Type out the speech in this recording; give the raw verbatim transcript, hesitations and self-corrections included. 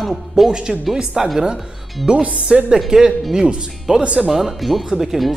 No post do Instagram do C D Q News. Toda semana, junto com o C D Q News,